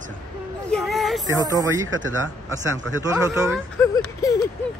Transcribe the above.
Yes. Ти готова їхати, да? Арсенко, ти теж готовий?